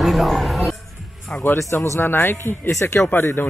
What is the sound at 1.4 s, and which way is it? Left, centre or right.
Speech, left.